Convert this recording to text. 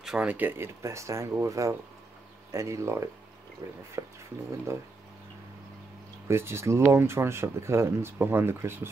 Trying to get you the best angle without any light being reflected from the window. It's just long trying to shut the curtains behind the Christmas.